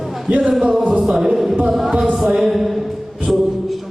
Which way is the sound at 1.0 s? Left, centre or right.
Centre.